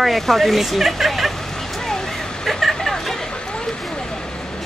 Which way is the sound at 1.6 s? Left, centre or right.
Centre.